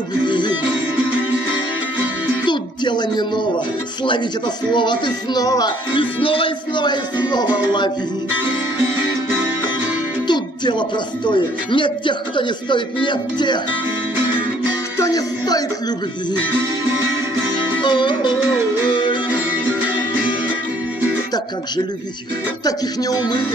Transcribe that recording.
Любви. Тут дело не ново, словить это слово ты снова и снова и снова и снова лови. Тут дело простое, нет тех, кто не стоит, нет тех, кто не стоит любви. Ой. Так как же любить их, таких неумытых?